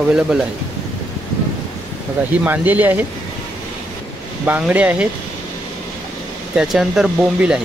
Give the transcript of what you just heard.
Available आहे. बघा, ही मांदेली आहेत, बांगडे आहेत, त्याच्यानंतर बोंबील आहे.